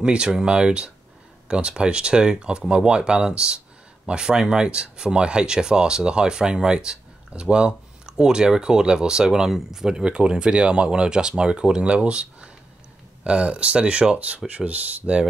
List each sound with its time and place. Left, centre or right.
0.0 s speech: centre